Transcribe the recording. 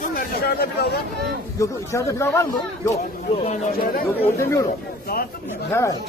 İçeride pilav var. Yok, içeride pilav var mı? Yok. Yok, o demiyorum. He.